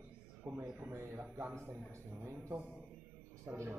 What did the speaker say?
Come l'Afghanistan in questo momento? Questa è la domanda.